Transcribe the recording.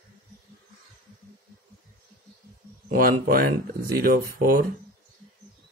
1.04।